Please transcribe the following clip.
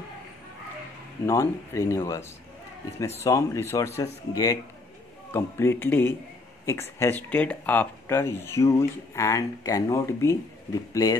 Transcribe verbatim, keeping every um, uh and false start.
Non renewables, इसमें some resources get completely exhausted after use and cannot be replaced.